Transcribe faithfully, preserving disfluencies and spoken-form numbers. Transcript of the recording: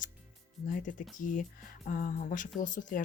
знаєте, такі, а, ваша філософія.